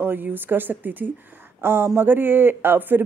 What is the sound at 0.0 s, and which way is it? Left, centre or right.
Speech, right.